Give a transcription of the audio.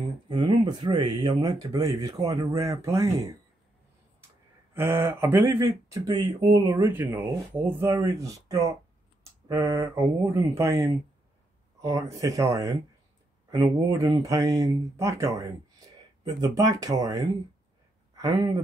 The number 3, I'm led to believe, is quite a rare plane. I believe it to be all original, although it's got a Ward and Payne thick iron and a Ward and Payne back iron. But the back iron and the